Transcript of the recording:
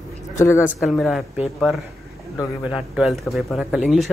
चलो गाइस, कल मेरा है पेपर, जो कि मेरा 12th का पेपर है। कल इंग्लिश का।